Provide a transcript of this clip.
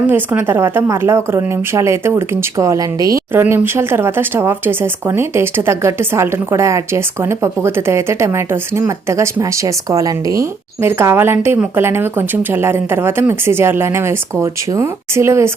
వేసుకున్న తర్వాత మరలా ఒక 2 నిమిషాలు అయితే ఉడికించుకోవాలండి. 2 నిమిషాల తర్వాత స్టవ్ ఆఫ్ చేసేసుకొని టేస్ట్ తగ్గట్టు సాల్ట్ను కూడా యాడ్ చేసుకొని పప్పు గుత్తితో అయితే టమాటోస్ని మెత్తగా స్మాష్ చేసుకోవాలండి. మీరు కావాలంటే ఈ ముక్కలు అనేవి కొంచెం చల్లారిన తర్వాత మిక్సీ జార్లో అయినా వేసుకోవచ్చు. మిక్సీలో.